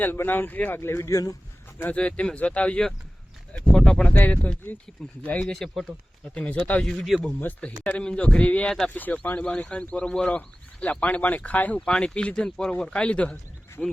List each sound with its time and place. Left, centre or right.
0.0 s speech: left
0.8 s speech: left
1.8 s speech: centre
3.7 s a sound: centre
4.2 s speech: centre
5.5 s speech: centre
6.3 s speech: centre